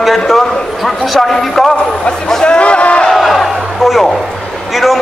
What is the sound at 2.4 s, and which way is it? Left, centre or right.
Speech, left.